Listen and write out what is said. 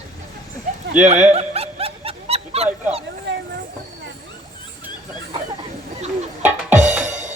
ఏమే? ఇట్రా ఇట్రా.